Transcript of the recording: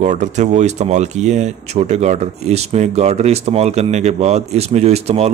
Girder थे वो इस्तेमाल किए हैं, छोटे गार्डर। इसमें गार्डर इस्तेमाल करने के बाद इसमें जो इस्तेमाल